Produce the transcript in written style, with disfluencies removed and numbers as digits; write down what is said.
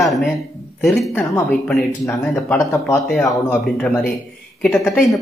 எல்லாருமே வெறித்தனமாக வெயிட் பண்ணிட்டு இருந்தாங்க, இந்த படத்தை பார்த்தே ஆகணும் அப்படின்ற மாதிரி. கிட்டத்தட்ட இந்த